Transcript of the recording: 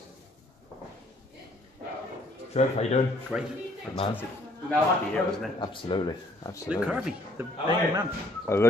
Trev, how you doing? Great. Good man. Fantastic. Be here, isn't it? Absolutely, absolutely. Luke Harvey, the main man.